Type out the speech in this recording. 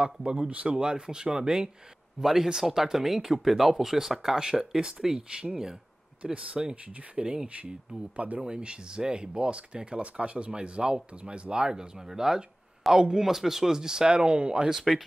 Com o bagulho do celular e funciona bem. Vale ressaltar também que o pedal possui essa caixa estreitinha, interessante, diferente do padrão MXR Boss, que tem aquelas caixas mais altas, mais largas, não é verdade? Algumas pessoas disseram a respeito